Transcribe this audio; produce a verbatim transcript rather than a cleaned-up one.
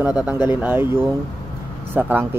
Na tatanggalin ay yung sa crankcase.